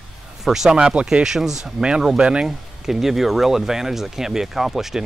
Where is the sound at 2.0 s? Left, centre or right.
Centre.